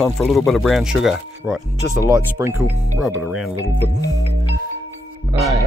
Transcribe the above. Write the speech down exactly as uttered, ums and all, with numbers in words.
Time for a little bit of brown sugar. Right, just a light sprinkle, rub it around a little bit. Alright.